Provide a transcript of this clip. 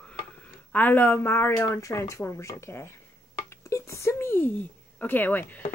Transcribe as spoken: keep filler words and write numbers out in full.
I love Mario and Transformers, okay? It's me. Okay, wait.